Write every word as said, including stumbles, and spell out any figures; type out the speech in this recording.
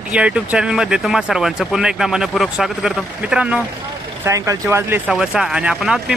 या युट्यूब चॅनलमध्ये तुम्हा सर्वांचं पुन्हा एकदा मनपूर्वक स्वागत करतो. मित्रांनो, सायंकाळचे वाजले सव्वा सहा आणि आपण आहोत.